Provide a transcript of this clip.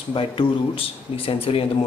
By two routes, the sensory and the motor.